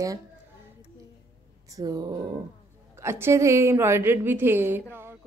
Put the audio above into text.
तो अच्छे थे, एम्ब्रॉयडर्ड भी थे।